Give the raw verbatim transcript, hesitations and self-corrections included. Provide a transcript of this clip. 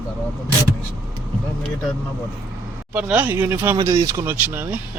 తర్వాత దాన్ని ఇష్టం. ఎటన్నా పోనీ. పరంగా యూనిఫామ్ అయితే తీసుకుని వచ్చినాను.